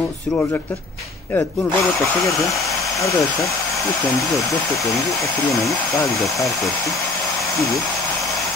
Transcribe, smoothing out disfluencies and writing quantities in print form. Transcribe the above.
Süre olacaktır. Evet, bunu robotla çekerken arkadaşlar lütfen bize desteklerinizi esirgemeyiniz. Daha güzel tarifler için bizi.